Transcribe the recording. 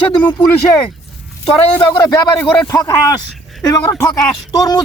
দিমু পুলিশে। তোরা এই করে ব্যাপারী করে ঠকাস, এই করে ঠকাস। তরমুজ।